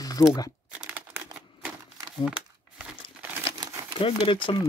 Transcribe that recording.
Изжога. Вот. Как говорится,